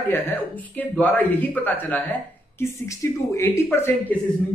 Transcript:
गया है उसके द्वारा यही पता चला है कि 60 to 80% cases में।